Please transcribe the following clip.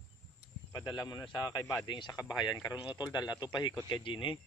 Padala mo na sa kay Bading sa kabahayan karon utol dala to pahikot kay Jenny.